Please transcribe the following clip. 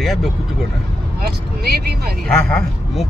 آهي، ٻيو ڪجهه ڪونه. ماسڪ ۾ بيماري؟ ها، مون.